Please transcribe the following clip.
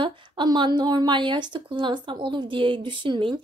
Ama normal yaşta kullansam olur diye düşünmeyin.